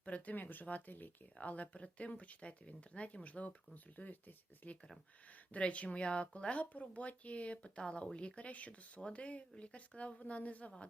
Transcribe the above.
Перед тим, як вживати ліки. Але перед тим почитайте в інтернеті, можливо, проконсультуйтесь з лікарем. До речі, моя колега по роботі питала у лікаря щодо соди. Лікар сказав, вона не завадить.